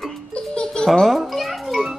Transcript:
Huh?